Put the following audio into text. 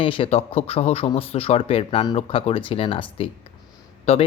এসে তক্ষকসহ সমস্ত সর্পের প্রাণরক্ষা করেছিলেন আস্তিক। তবে।